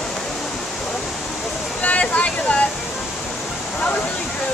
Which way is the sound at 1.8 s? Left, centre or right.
Left.